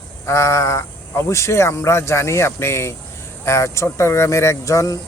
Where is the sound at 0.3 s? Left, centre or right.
Left.